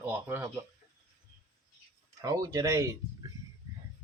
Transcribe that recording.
ออกนะครับเนาะ เขาจะได้